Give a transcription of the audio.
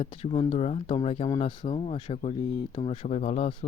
বন্ধুরা, তোমরা কেমন আছো? আশা করি তোমরা সবাই ভালো আছো।